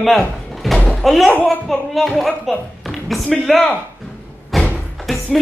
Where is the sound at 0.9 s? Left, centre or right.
Centre.